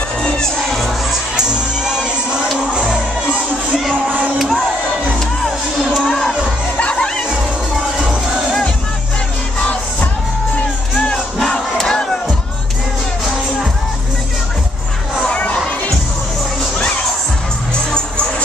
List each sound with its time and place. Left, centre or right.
5.9 s crowd: centre
6.8 s music: left
11.3 s crowd: centre
15.2 s children shouting: left